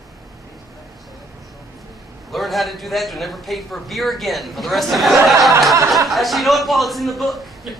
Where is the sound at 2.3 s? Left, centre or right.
Centre.